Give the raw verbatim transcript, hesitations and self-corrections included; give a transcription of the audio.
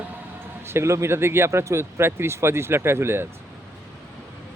সেগুলো মেটাতে গিয়ে আপনার প্রায় তিরিশ পঁয়ত্রিশ লাখ টাকা চলে যাচ্ছে।